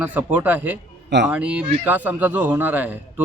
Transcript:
Support आहे आणि विकास आमचा जो होणार आहे तो.